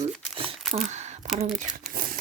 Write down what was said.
아, 발음이 잘.